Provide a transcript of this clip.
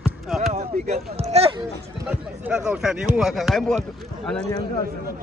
Kaka utaniua kaka, hebu ananiangaza.